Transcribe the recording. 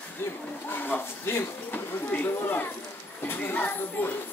Дима, Дима, заворачивай.